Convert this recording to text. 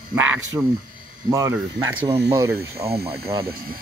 Maximum Motors. Maximum Motors. Oh my God.